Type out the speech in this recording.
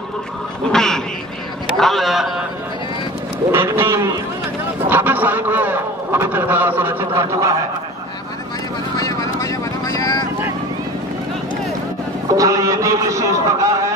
B. कल एक team 26 तारीख को अभी तक जगह सुरक्षित कर चुका है। चलिए, ये टीम लिस्ट इस प्रकार है।